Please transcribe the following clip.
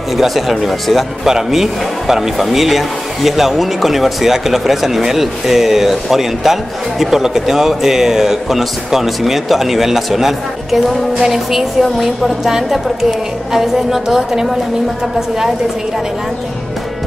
Gracias a la universidad, para mí, para mi familia, y es la única universidad que lo ofrece a nivel oriental y por lo que tengo conocimiento a nivel nacional. Que es un beneficio muy importante porque a veces no todos tenemos las mismas capacidades de seguir adelante.